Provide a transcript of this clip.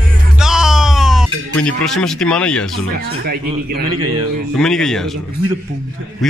No! Quindi prossima settimana Jesolo. Stai denigrando. Domenica Jesolo. Domenica Jesolo. Guido Ponte.